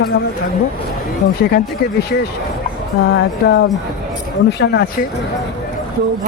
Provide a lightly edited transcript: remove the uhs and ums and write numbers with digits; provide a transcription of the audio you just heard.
আমরা থাকবো এবং সেখান থেকে বিশেষ একটা অনুষ্ঠান আছে। তো।